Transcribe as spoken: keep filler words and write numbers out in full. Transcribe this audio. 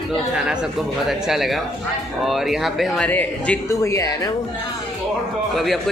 तो खाना सबको बहुत अच्छा लगा। और यहाँ पे हमारे जित्तू भैया है ना वो, तो अभी आपको।